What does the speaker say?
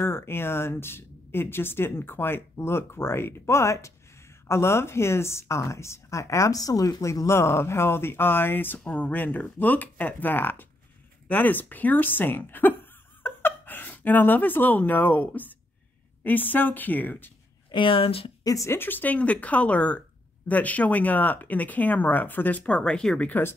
And it just didn't quite look right. But I love his eyes. I absolutely love how the eyes are rendered. Look at that. That is piercing. And I love his little nose. He's so cute. And it's interesting the color that's showing up in the camera for this part right here, because